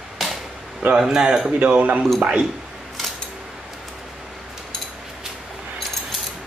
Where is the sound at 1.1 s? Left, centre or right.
Right.